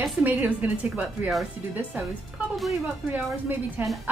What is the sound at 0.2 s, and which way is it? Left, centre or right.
A woman's voice, right.